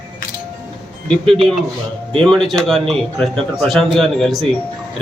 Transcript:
Deputy DMHO గారిని, doctor Prashanth గారిని కలిసి.